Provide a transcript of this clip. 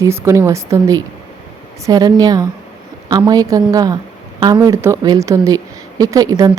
తీసుకుని వస్తుంది. శరణ్య అమాయకంగా ఆమెడితో వెళ్తుంది. ఇక ఇదంతా.